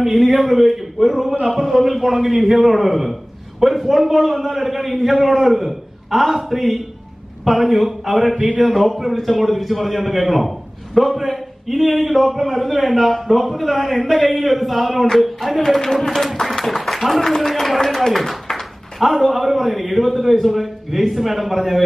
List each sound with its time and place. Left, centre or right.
0.0 s a man's voice: centre
15.8 s speech: centre
16.6 s a sound: centre
17.4 s a man's voice: centre